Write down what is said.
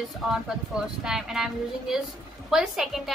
This on for the first time, and I'm using this for the second time.